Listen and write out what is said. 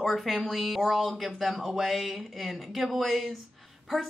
or family, or I'll give them away in giveaways.